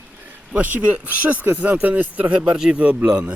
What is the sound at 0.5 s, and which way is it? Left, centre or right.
Speech, right.